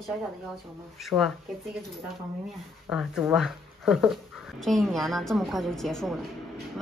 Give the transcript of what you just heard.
小小的要求吗？说。给自己煮一袋方便面。啊，煮吧。这一年呢，这么快就结束了。